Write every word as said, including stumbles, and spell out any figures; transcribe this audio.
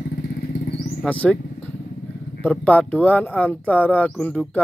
Asik. Perpaduan antara gundukan.